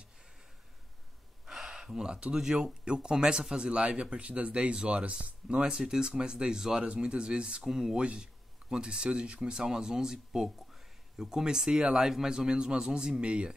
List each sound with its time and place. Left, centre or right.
1.4 s speech: centre